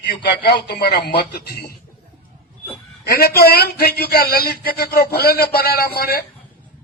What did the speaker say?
ગયું કાકા તમારા મતથી. એને તો એમ થઈ ગયું કે આ લલિત કગથરો ભલે ને બરાડા મારે.